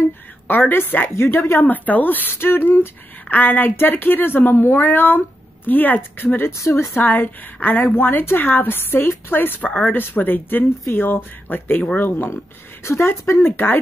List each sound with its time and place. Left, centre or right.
0.5 s a woman's voice: left
2.3 s a woman's voice: left
6.5 s speech: left
7.0 s a woman's voice: left
9.6 s a woman's voice: left
12.8 s speech: left
13.5 s a woman's voice: left